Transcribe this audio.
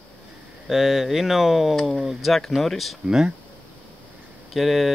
Είναι ο Τζακ Νόρις. Ναι. Και